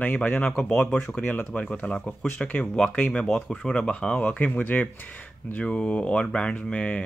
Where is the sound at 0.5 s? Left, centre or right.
Centre.